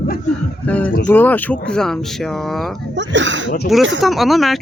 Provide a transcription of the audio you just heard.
Evet, buralar çok güzelmiş ya. Burası tam ana merkez.